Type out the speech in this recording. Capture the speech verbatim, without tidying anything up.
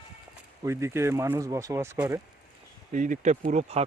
ওইদিকে মানুষ বসবাস করে, এই দিকটা পুরো ফাঁকা।